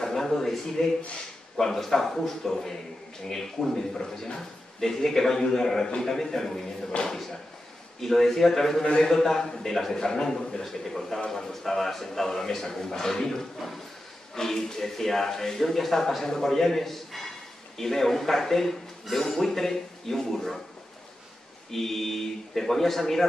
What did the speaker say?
Fernando decide, cuando está justo en el culmen profesional, decide que va a ayudar gratuitamente al movimiento ecologista. Y lo decide a través de una anécdota de las de Fernando, de las que te contaba cuando estaba sentado a la mesa con un vaso de vino. Y decía, yo un día estaba paseando por Llanes y veo un cartel de un buitre y un burro. Y te ponías a mirar.